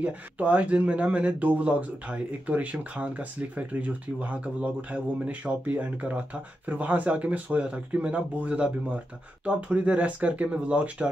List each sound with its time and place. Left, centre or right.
0.0 s speech: right